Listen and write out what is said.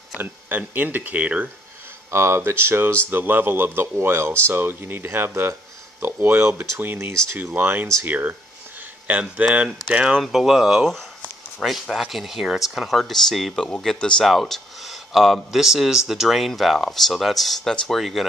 an indicator that shows the level of the oil. So you need to have the oil between these two lines here. And then down below, right back in here, it's kind of hard to see, but we'll get this out. This is the drain valve. So that's where you're going